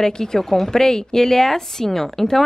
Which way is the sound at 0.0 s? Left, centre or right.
Centre.